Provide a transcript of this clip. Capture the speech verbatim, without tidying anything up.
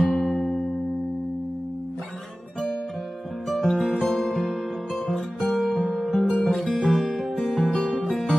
(no speech)